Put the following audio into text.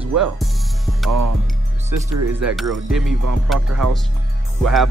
Well. Her sister is that girl Demi Von Proctorhouse, who I have